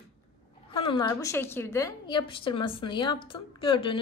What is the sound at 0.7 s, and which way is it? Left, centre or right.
A woman's voice, centre.